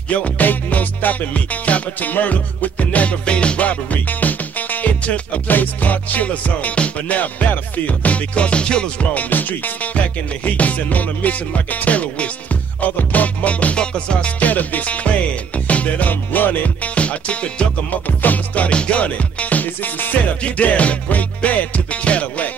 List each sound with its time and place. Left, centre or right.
0.1 s music: left
9.1 s music: left
18.0 s music: left